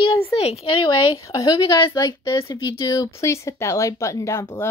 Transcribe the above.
Do you guys think? Anyway, I hope you guys like this. If you do, please hit that like button down below.